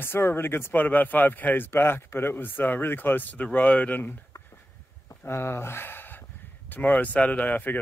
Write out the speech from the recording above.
I saw a really good spot about 5Ks back, but it was really close to the road, and tomorrow's Saturday. I figured